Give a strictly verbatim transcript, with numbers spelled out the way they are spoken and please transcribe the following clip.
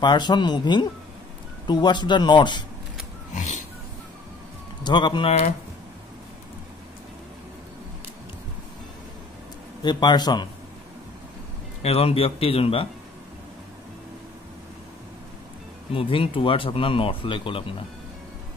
Person moving towards the north. ধৰক আপোনাৰ এই পাৰ্চন, এজন ব্যক্তি যেনিবা মুভিং টুৱাৰ্ডছ আপোনাৰ নৰ্থলৈ গ'ল আপোনাৰ।